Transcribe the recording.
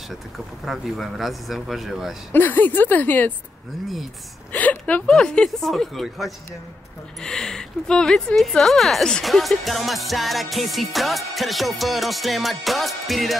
Tylko poprawiłem raz i zauważyłaś. No i co tam jest? No nic. No powiedz mi. Spokój, chodź, idziemy. Powiedz mi, co masz. Got on my side, I can't see flaws. Tell the chauffeur don't slam my doors. Beat it up.